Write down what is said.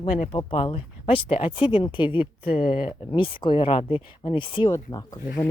В мене попали. Бачите, а ці вінки від міської ради, вони всі однакові. Вони